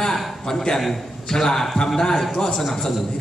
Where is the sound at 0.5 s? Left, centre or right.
Centre.